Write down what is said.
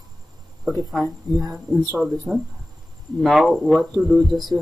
Okay, fine, you have installed this one. Now what to do, just you